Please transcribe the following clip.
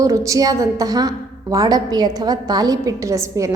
ರುಚಿಯಾದಂತಹ ವಾಡಪ್ಪಿ ಅಥವಾ ತಾಲಿಪಿಟ್ಟು ರೆಸಿಪಿಯನ್ನು.